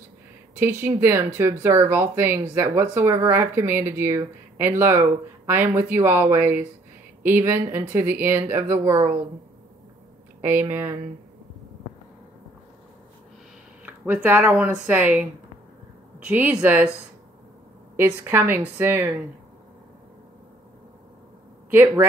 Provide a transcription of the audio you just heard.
Teaching them to observe all things that whatsoever I have commanded you. And lo, I am with you always, even unto the end of the world. Amen. With that, I want to say, Jesus is coming soon. Get ready.